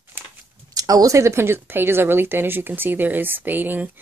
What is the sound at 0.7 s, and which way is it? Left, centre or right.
Speech, right.